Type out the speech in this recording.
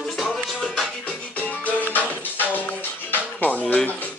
Come on, you.